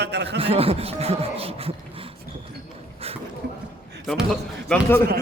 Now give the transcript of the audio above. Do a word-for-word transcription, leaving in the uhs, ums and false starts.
남사 남사.